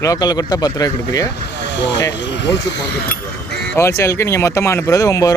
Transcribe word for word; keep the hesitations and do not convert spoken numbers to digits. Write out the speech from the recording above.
லோக்கலில் கொடுத்தா பத்து ரூபாய்க்கு கொடுக்குறியா? Wholesale market. ஹோல்சேலுக்கு நீங்கள் மொத்தமாக அனுப்புறது ஒம்பது.